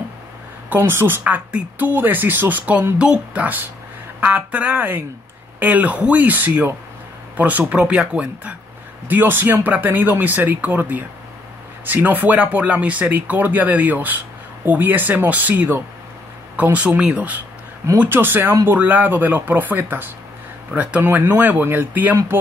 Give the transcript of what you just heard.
Con sus actitudes y sus conductas atraen el juicio por su propia cuenta. Dios siempre ha tenido misericordia. Si no fuera por la misericordia de Dios, hubiésemos sido consumidos. Muchos se han burlado de los profetas, pero esto no es nuevo. En el tiempo